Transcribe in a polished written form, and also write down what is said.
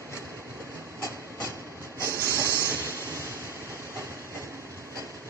(no speech)